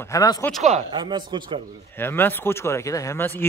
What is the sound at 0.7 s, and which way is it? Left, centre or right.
Speech, right.